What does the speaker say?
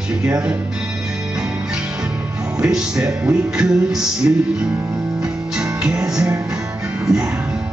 Together. I wish that we could sleep together now.